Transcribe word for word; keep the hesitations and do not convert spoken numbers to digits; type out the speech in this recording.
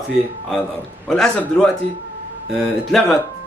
فيه على الأرض. وللأسف دلوقتي آه، اتلغت.